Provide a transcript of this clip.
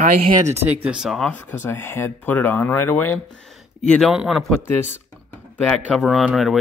I had to take this off because I had put it on right away. You don't want to put this back cover on right away.